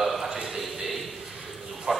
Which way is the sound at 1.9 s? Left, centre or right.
Centre.